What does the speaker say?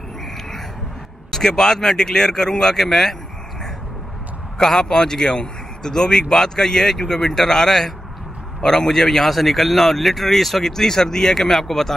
उसके बाद मैं डिक्लेयर करूँगा कि मैं कहाँ पहुँच गया हूँ। तो 2 वीक बाद का ये है, क्योंकि विंटर आ रहा है और अब मुझे यहाँ से निकलना, और लिटरली इस वक्त इतनी सर्दी है कि मैं आपको बता।